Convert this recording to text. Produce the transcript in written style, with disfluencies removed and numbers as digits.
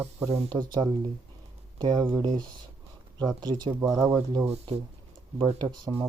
पर्यंत चालली. त्यावेळेस रात्रीचे 12 वाजले होते. बैठक समाप्त.